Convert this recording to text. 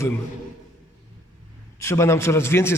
Trzeba nam coraz więcej.